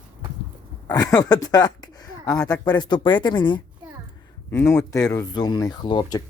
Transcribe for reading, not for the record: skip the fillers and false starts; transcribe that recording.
Отак. А, так переступити мені? Так. Ну, ти розумний хлопчик.